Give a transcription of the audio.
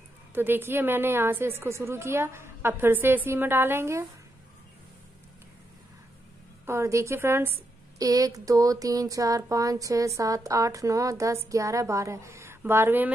तो देखिए मैंने यहाँ से इसको शुरू किया, अब फिर से इसी में डालेंगे। और देखिए फ्रेंड्स 1 2 3 4 5 6 7 8 9 10 11 12, 12वें में।